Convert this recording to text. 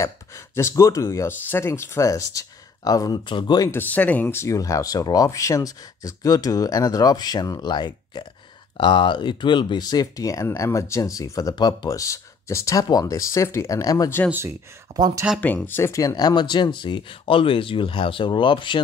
Just go to your settings first. After going to settings, you'll have several options. Just go to another option like it will be safety and emergency for the purpose. Just tap on this safety and emergency. Upon tapping safety and emergency, always you'll have several options.